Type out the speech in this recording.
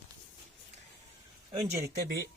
Öncelikle bir